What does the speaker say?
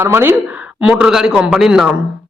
জার্মানির মোটর গাড়ি কোম্পানির নাম।